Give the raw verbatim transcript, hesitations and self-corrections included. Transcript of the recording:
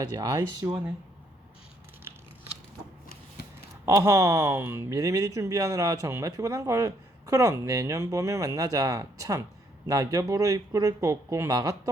아이, 시원해. 어허, 미리미리 준비하느라 정말 피곤한걸. 그럼 내년 봄에 만나자. 참, 낙엽으로 입구를 꼭꼭 막았던.